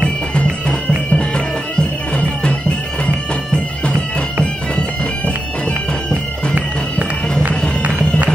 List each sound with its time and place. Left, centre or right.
0.3 s bagpipes: left
4.7 s bagpipes: left